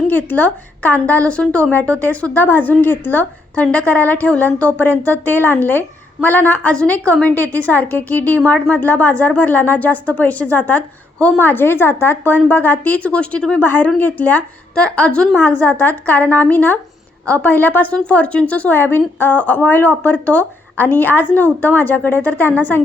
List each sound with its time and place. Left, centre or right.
0.1 s a woman's voice: left
1.3 s a woman's voice: left
13.6 s a woman's voice: left
15.4 s a woman's voice: left
17.9 s speech: left
18.7 s a woman's voice: left
20.1 s a woman's voice: left